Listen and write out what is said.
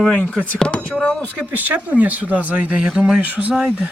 Новенька. Цікаво, чи ураловське підщеплення сюди зайде. Я думаю, що зайде.